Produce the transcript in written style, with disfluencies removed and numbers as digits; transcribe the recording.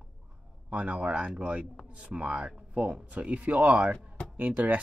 on our Android smartphone. So if you are interested